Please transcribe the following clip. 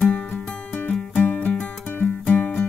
(no speech)